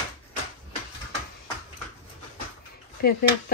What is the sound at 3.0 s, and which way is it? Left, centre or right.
Speech, left.